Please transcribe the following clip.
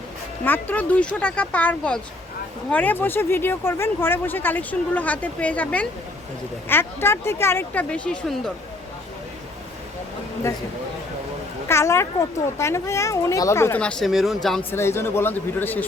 মাত্র 200 টাকা পার গজ। ঘরে বসে ভিডিও করবেন, ঘরে বসে কালেকশনগুলো হাতে পেয়ে যাবেন। এই যে দেখেন। একটার থেকে আরেকটা বেশি সুন্দর। দেখেন কালার কত, তাই না ভাইয়া? অনেক কালার। কালার নতুন আসছে, মেরুন জামছে না, এই জন্য বললাম যে ভিডিওটা শেষ।